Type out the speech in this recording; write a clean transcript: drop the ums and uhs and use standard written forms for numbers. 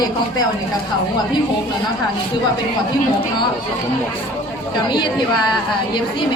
ของแต้วนี่ก็เขางวดที่6แล้วเนาะค่ะนี่ถือว่าเป็นงวดที่6เนาะ ก็มีที่ว่าFC